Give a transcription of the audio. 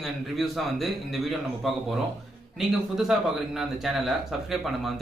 And reviews தான் வந்து இந்த வீடியோ நம்ம பார்க்க போகிறோம். நீங்கள் புதுசாக பார்க்குறீங்கன்னா அந்த சேனலை சப்ஸ்கிரைப் பண்ண.